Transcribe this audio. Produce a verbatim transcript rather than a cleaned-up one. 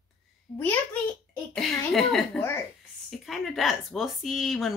Weirdly, it kind of works. It kind of does. We'll see when